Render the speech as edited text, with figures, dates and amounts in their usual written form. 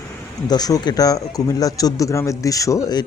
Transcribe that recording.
দর্শক, এটা কুমিল্লার 14 গ্রামের দৃশ্য।